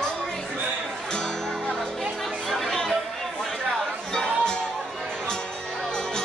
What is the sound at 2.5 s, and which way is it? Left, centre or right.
Chatter, centre.